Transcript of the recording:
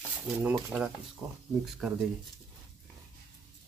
ये नमक लगा के इसको मिक्स कर देंगे।